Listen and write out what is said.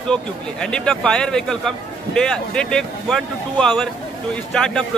So quickly. And if the fire vehicle come, they take 1 to 2 hours to start the.